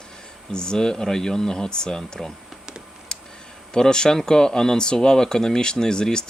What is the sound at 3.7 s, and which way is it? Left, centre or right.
Speech, centre.